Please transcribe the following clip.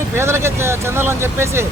పేదలకే చెందాలని చెప్పేసి.